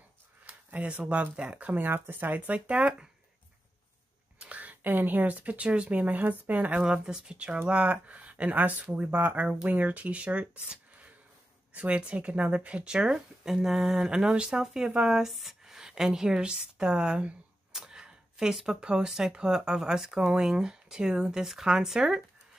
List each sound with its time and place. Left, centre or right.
0.5 s a sound: right
0.8 s speech: right
4.4 s speech: right
11.7 s a woman's voice: right